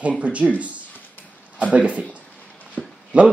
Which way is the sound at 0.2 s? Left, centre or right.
Right.